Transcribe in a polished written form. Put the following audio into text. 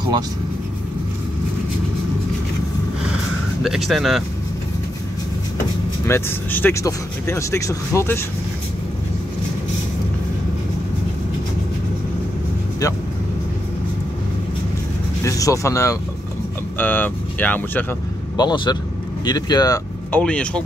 Gelast. De externe met stikstof, ik denk dat stikstof gevuld is. Ja. Dit is een soort van, ja, ik moet zeggen, balancer. Hier heb je olie in schok.